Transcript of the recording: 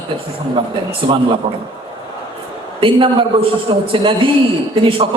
সুসংবাদ দেন। সুবহানাল্লাহ পড়েন। 3 নাম্বার বৈশিষ্ট্য হচ্ছে নাযীর, তিনি।